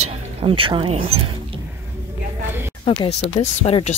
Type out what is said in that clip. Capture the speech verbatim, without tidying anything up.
I'm trying. Okay, so this sweater just